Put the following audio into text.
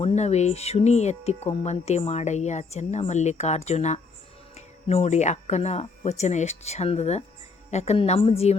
ಮುನ್ನವೇ ಶುನಿ ಎತ್ತಿಕೊಂಬಂತೆ ಮಾಡಯ್ಯ ಚನ್ನಮಲ್ಲಿಕಾರ್ಜುನ. ನೋಡಿ, ಅಕ್ಕನ ವಚನ ಎಷ್ಟು ಚಂದದ. ಯಾಕಂದ್ರೆ ನಮ್ಮ ಜೀವನ.